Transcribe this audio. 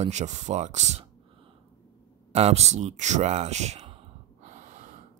Bunch of fucks. Absolute trash.